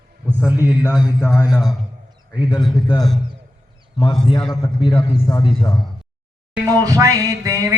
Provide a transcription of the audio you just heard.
உஸல்லி லில்லாஹி தஆலா ஈத் அல் ஃபித்ர் மா ஜியாதா தக்பீராத்தி சாதிசா. مسيطر.